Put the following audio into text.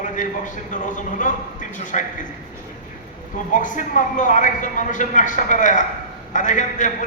যে এই বক্সিংটার ওজন হলো 360 কেজি। তো বক্সিং মারলো আরেকজন মানুষের নকশা বেড়ায়া, আর এখান থেকে।